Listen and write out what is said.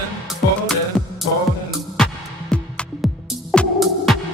Falling, falling.